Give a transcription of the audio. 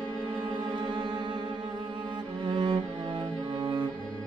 (no speech)